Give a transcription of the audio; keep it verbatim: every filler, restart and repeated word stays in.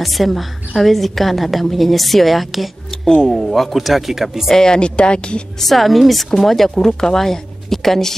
Anasema hawezi kaa na damu yenye sio yake. Oh, hakutaki kabisa. E, anitaki. Saa mimi siku moja kuruka waya ikanishi.